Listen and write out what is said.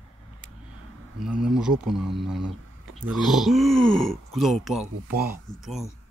На ему жопу, наверное. Куда упал? Упал. Упал.